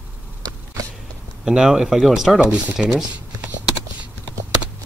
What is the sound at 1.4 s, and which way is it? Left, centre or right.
Speech, centre.